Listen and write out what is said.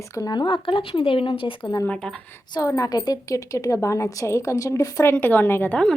చేసుకున్నాను, అక్క లక్ష్మీదేవి నుంచి చేసుకుందనమాట. సో నాకైతే క్యూట్ క్యూట్గా బాగా నచ్చాయి, కొంచెం డిఫరెంట్గా ఉన్నాయి కదా.